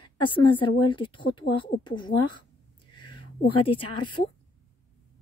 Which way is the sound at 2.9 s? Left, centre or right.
Centre.